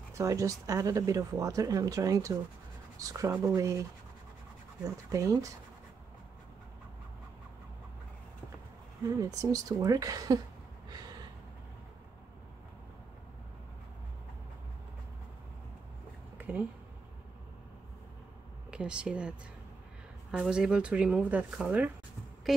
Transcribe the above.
So I just added a bit of water and I'm trying to scrub away that paint, and it seems to work. Okay, you can see that I was able to remove that color. Okay,